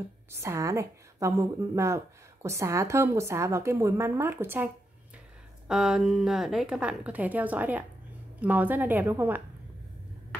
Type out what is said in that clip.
Sả này và mùi mà của sả, thơm của sả và cái mùi man mát của chanh. Đấy các bạn có thể theo dõi đấy ạ. Màu rất là đẹp đúng không ạ?